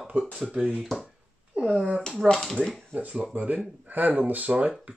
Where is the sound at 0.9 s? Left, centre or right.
Centre.